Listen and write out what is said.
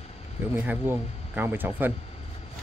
Cỡ 12 vuông, cao 16 phân.